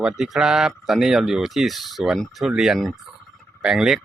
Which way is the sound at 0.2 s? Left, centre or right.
Centre.